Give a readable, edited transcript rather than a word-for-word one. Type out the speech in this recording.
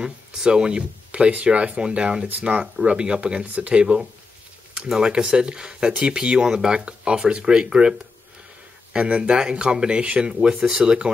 So when you place your iPhone down, it's not rubbing up against the table. Now, like I said, that TPU on the back offers great grip, and then that in combination with the silicone.